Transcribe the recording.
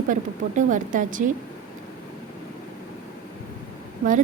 பருப்பு போட்டு வறுத்தாச்சு.